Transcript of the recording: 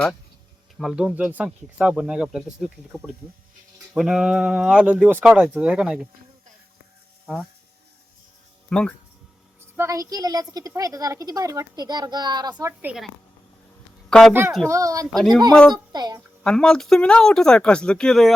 मला दोन जण सांग की साबण नाही आपल्याला तसे धुतलेले कपडे ती पण आलं दिवस काढायचं आहे का नाही? हा मग. बघा, हे केलेल्याचा किती फायदा झाला, किती भारी वाटते, गार गार असं वाटतंय का नाही? काय बोलती? हो, आणि तुम्ही बाहेर झोपताय. आणि मला तर तुम्ही नाव उठत आहे, कसलं केलंय.